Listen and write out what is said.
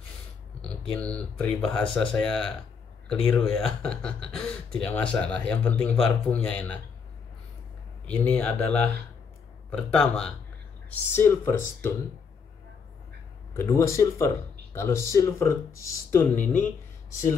Mungkin peribahasa saya keliru ya. Tidak masalah, yang penting parfumnya enak. Ini adalah pertama Silverstone, kedua silver. Kalau Silverstone ini